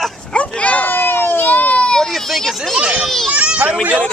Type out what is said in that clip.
What do you think is in there? How do we get it?